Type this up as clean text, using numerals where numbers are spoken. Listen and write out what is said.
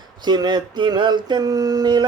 சினத்தினால் தென்னில.